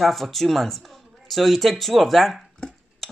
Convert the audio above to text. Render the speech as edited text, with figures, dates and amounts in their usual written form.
For 2 months. So you take two of that.